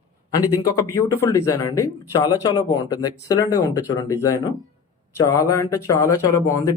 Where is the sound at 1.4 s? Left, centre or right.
Left.